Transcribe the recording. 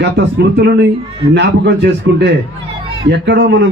గత స్మృతులని జ్ఞాపకం చేసుకుంటే ఎక్కడో మనం.